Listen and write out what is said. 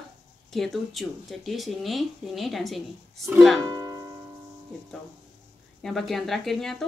G7. Jadi sini, sini, dan sini. Strum. Gitu. Yang bagian terakhirnya tuh.